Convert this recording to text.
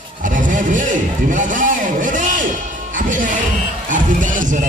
Ada Febri di mana kau? Ini apik Nur. Artinya.